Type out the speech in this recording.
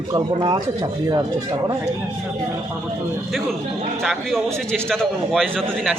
কল্পনা আছে চাকরির আর চেষ্টা করা? দেখুন, চাকরি অবশ্যই চেষ্টা তো করবো, বয়স যতদিন আছে।